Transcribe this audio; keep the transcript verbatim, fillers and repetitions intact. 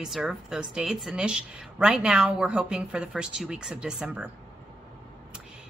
Reserve those dates. And ish, right now we're hoping for the first two weeks of December.